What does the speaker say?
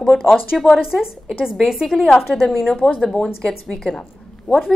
About osteoporosis, it is basically after the menopause the bones gets weakened up. What we